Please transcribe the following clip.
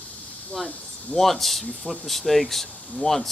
Once. Once. You flip the stakes once.